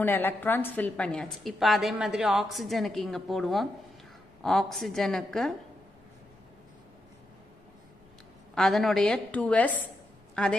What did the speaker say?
Electrons fill பண்ணியாச்சு. இப்போ அதே மாதிரி ஆக்சிஜனுக்கு இங்கே போடுவோம். ஆக்சிஜனுக்கு அதனுடைய 2s அதே.